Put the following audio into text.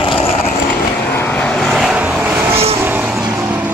(no speech)